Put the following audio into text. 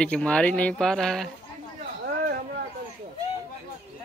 कि मार ही नहीं पा रहा है।